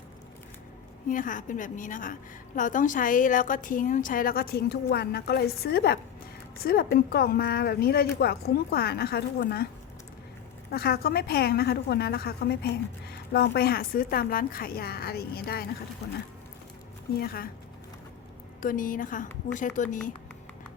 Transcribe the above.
นี่นะคะเป็นแบบนี้นะคะ เราต้องใช้แล้วก็ทิ้งใช้แล้วก็ทิ้งทุกวันนะก็เลยซื้อแบบเป็นกล่องมาแบบนี้เลยดีกว่าคุ้มกว่านะคะ ทุกคนนะ ราคาก็ไม่แพงนะคะ ทุกคนนะราคาก็ไม่แพง ลองไปหาซื้อตามร้านขายยาอะไรอย่างเงี้ยได้นะคะ ทุกคนนะ นี่นะคะ ตัวนี้นะคะอูใช้ตัวนี้